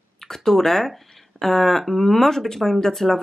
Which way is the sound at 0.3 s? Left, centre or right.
Centre.